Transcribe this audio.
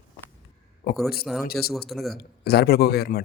ఒకరోజు స్నానం చేసి వస్తుండగా జారిపడిపోయారన్నమాట.